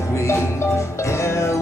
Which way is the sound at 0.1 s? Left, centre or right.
Left.